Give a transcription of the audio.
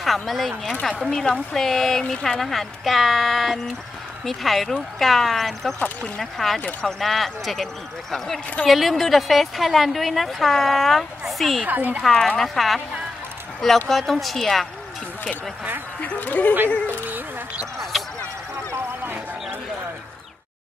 ำๆอะไรอย่างเงี้ยค่ะ ก็มีร้องเพลง มีทานอาหารกัน มีถ่ายรูปกันก็ขอบคุณนะคะ เดี๋ยวคราวหน้าเจอกันอีก อย่าลืมดู The Face Thailand ด้วยนะคะ 4 กุมภานะคะ แล้วก็ต้องเชียร์ทีมลูกเกดด้วยค่ะ ตรงนี้ใช่ไหม